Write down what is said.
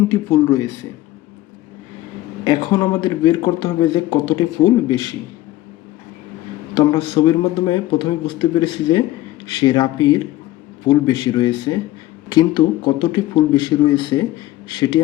তিনটি ফুল রয়েছে। এখন আমাদের বের করতে হবে যে কতটি ফুল বেশি। তো আমরা ছবির মাধ্যমে প্রথমে বুঝতে পেরেছি যে সে রাফির ফুল বেশি রয়েছে, কিন্তু কতটি ফুল বেশি রয়েছে সেটি।